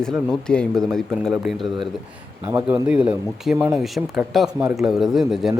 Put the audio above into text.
150 மதிப்பெண்கள் அப்படின்றது வருது. நமக்கு வந்து இதில் முக்கியமான விஷயம் கட் ஆஃப் மார்க்கில் வருது இந்த ஜென்ரல்.